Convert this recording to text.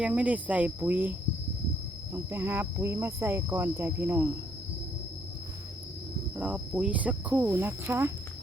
ยังไม่ได้ใส่ปุ๋ย ต้องไปหาปุ๋ยมาใส่ก่อนจ้ะพี่น้อง รอปุ๋ยสักครู่นะคะ